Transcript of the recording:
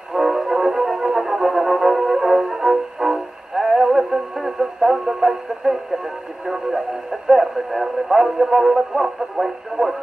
Listen to some sound advice and take it if you should. It's very, very valuable, it's worth its weight in wood.